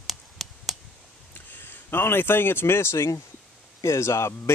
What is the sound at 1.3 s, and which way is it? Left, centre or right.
Speech, left.